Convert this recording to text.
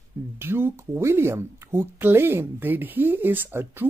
Duke William, who claimed that he is a true